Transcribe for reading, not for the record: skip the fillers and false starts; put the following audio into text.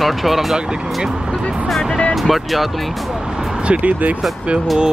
Not sure, हम जाके देखेंगे। बट या तुम सिटी देख सकते हो।